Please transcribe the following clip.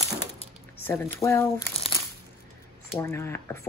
712, 4 9 or 4.